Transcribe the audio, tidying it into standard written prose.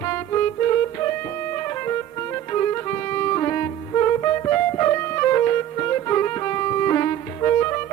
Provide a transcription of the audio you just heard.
(no speech)